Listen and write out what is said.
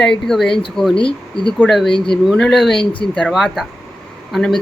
లైట్గా వేయించుకొని ఇది కూడా వేయించి నూనెలో వేయించిన తర్వాత మనం.